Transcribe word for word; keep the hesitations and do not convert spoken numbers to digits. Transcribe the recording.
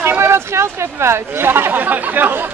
Misschien moet je wat geld geven uit. Ja, geld.